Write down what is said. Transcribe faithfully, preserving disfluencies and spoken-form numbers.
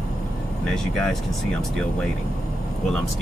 And as you guys can see, I'm still waiting. Well, I'm still.